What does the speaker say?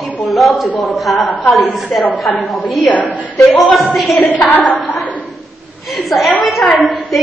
People love to go to Ka'anapali instead of coming over here. They all stay in Ka'anapali. So every time they